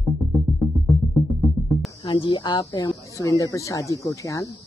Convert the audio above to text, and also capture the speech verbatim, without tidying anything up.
हाँ जी, आप हैं सुरेंद्र प्रसाद जी कोठियाल।